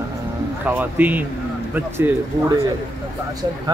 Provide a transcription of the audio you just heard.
ख़वातीन, बच्चे, बूढ़े।